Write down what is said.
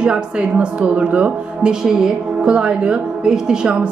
Aksaydı nasıl olurdu? Neşeyi, kolaylığı ve ihtişamı.